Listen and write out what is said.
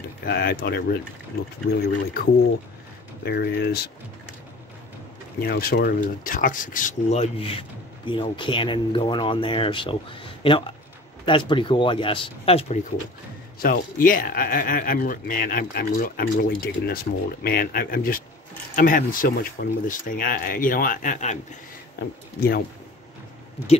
I thought it looked really, really cool. There is, you know, sort of a toxic sludge, you know, cannon going on there. So, you know, that's pretty cool, I guess. That's pretty cool. So, yeah, I'm really digging this mold, man. I'm having so much fun with this thing. I'm, you know, getting